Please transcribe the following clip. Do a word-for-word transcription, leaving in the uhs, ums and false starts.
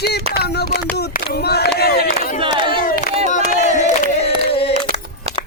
প্রাণ বন্ধু তোমারে, তোমারে।